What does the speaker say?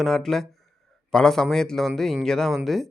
நாட்டில் பல சமயத்தில் வந்து இங்கே தான் வந்து.